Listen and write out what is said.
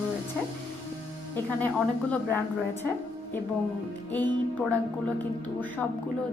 রয়েছে। এখানে অনেকগুলো ব্র্যান্ড রয়েছে এবং এই প্রোডাক্টগুলো কিন্তু সবগুলো।